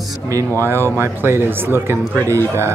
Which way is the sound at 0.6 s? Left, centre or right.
Right.